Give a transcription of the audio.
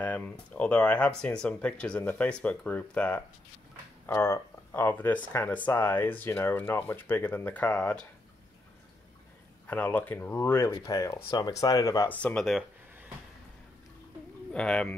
Although I have seen some pictures in the Facebook group that are of this kind of size, you know, not much bigger than the card, and are looking really pale. So I'm excited about some of the